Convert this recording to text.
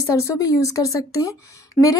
सरसों भी यूज़ कर सकते हैं। मेरे।